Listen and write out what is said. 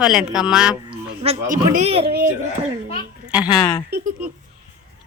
ఎందుకమ్మా? ఇప్పుడు 25 రూపాయలు ఉన్నాయి. ఆహా.